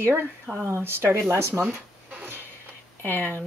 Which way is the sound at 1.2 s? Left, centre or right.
Right.